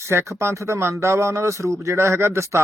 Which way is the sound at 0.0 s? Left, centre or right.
Right.